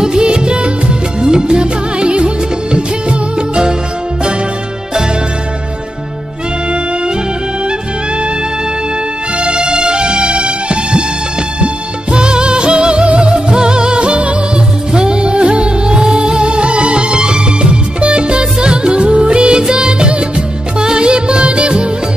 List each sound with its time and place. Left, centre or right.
0.0 s music: right
9.4 s music: right
14.9 s music: right